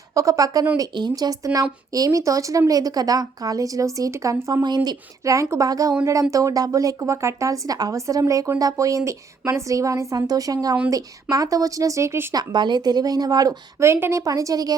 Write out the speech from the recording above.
ఒక పక్క నుండి ఏం చేస్తున్నావు, ఏమీ తోచడం లేదు కదా. కాలేజీలో సీటు కన్ఫర్మ్ అయింది. ర్యాంకు బాగా ఉండడంతో డబ్బులు ఎక్కువ కట్టాల్సిన అవసరం లేకుండా పోయింది. మన శ్రీవాణి సంతోషంగా ఉంది. మాతో వచ్చిన శ్రీకృష్ణ భలే తెలివైనవాడు. వెంటనే పని జరిగే.